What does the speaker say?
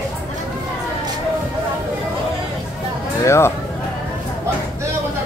Iyo.